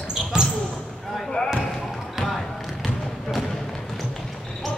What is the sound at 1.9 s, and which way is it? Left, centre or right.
Basketball bounce, centre.